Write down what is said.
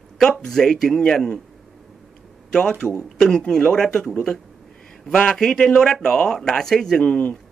Cấp giấy chứng nhận cho chủ từng lô đất cho chủ đầu tư. Và khi trên lô đất đó đã xây dựng.